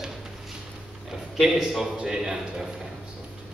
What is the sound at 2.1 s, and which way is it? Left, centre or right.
Speech, centre.